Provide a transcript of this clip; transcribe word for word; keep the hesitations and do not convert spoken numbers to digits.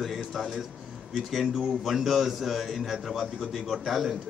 Hairstylist which can do wonders uh, in Hyderabad because they got talent.